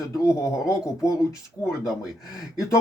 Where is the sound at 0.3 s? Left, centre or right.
Left.